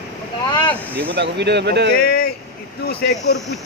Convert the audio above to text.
Dia pun tak confident, brother. Okey, itu seekor kucing.